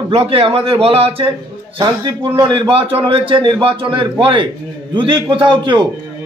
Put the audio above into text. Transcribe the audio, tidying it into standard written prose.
ব্লকে আমাদের বলা আছে শান্তিপূর্ণ নির্বাচন হয়েছে। নির্বাচনের পরে যদি কোথাও কেউ